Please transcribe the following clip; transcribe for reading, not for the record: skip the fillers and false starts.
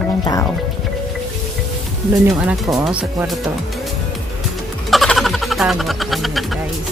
Walang tao. Doon yung anak ko, oh, sa kwarto. Tago. Ayun, guys.